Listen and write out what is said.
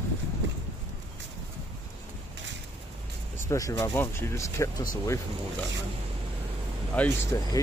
Especially my mom, she just kept us away from all that, man. And I used to hate.